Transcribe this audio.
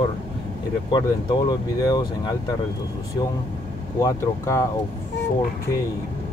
Y recuerden, todos los videos en alta resolución, 4K o 4K.